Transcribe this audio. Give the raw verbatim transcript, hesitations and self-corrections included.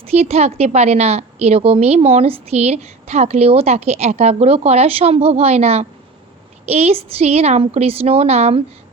স্থির থাকতে পারে না। এরকমই মন স্থির থাকলেও তাকে একাগ্র করা সম্ভব হয় না। এই শ্রী রামকৃষ্ণ নাম।